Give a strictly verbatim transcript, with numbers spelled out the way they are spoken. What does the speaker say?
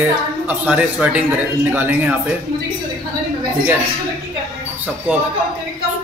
अब सारे स्वेटिंग निकालेंगे यहाँ पे, ठीक है। सबको।